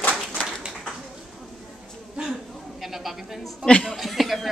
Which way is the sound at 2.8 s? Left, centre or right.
Centre.